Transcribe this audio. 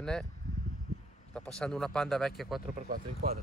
Sta passando una Panda vecchia 4x4 in quadra.